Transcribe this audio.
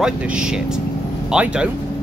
Write this shit. I don't.